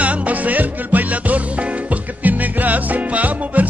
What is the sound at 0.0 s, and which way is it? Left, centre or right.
Music, right.